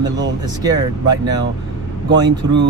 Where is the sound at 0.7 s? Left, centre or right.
Centre.